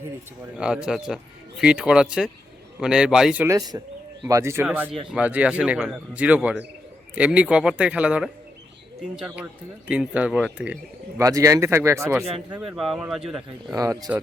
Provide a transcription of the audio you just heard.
দিচ্ছি পরে। আচ্ছা আচ্ছা, ফিট করাচ্ছে। মানে এর বাজি চলে এসছে? বাজি চলে বাজি আসেনি। বাজি আসেনি এখন, জিরো পরে। এমনি কপর থেকে খেলা ধরে? 3-4 পরের থেকে। 3-4 পরের থেকে। বাজি গ্যারান্টি থাকবে 100%? গ্যারান্টি থাকবে, আর বাবা আমার বাজিও দেখাই। আচ্ছা।